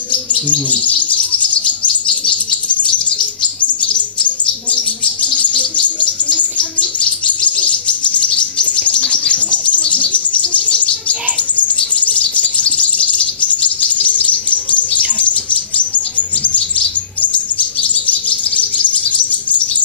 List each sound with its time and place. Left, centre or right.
0.1 s bird: left
4.6 s bird: left
6.8 s chirp: left
9.0 s bird: centre
9.3 s bird: left